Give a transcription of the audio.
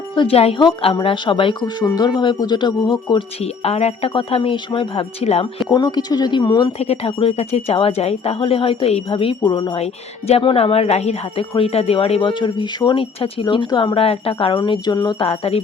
তো যাই হোক, আমরা সবাই খুব সুন্দরভাবে পুজোটা উপভোগ করছি। আর একটা কথা আমি এই সময় ভাবছিলাম, কোনো কিছু যদি মন থেকে ঠাকুরের কাছে চাওয়া যায় তাহলে হয়তো এইভাবেই পূরণ হয়। যেমন আমার রাহির হাতে খড়িটা দেওয়ার এবছর ভীষণ ইচ্ছা ছিল, কিন্তু আমরা একটা কারণের জন্য তাড়াতাড়ি।